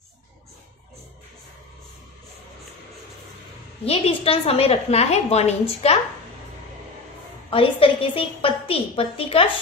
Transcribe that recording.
ये डिस्टेंस हमें रखना है 1 इंच का। और इस तरीके से एक पत्ती का।